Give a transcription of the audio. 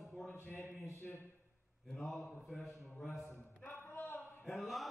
Important championship in all of professional wrestling. Not for long. And a lot